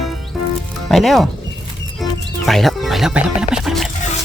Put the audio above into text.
ไปเร็ว ไปแล้วไปแล้วไปแล้วไปแล้วไปแล้วไปแล้ว